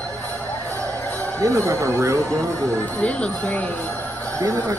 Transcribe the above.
They look like a real goggle. They look bad. They look like